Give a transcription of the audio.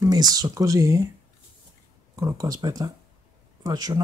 Messo così, eccolo qua, aspetta, faccio un